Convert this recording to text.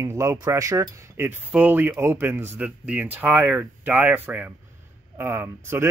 Low pressure, it fully opens the entire diaphragm. So